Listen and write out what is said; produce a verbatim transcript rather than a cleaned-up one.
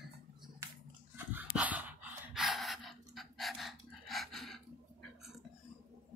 (no speech)